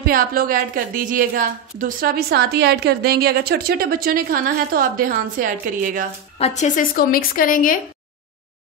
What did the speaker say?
पे आप लोग ऐड कर दीजिएगा। दूसरा भी साथ ही ऐड कर देंगे। अगर छोटे छोटे बच्चों ने खाना है तो आप ध्यान से ऐड करिएगा। अच्छे से इसको मिक्स करेंगे।